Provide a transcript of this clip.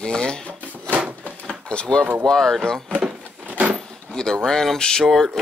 Again, because whoever wired them either ran them short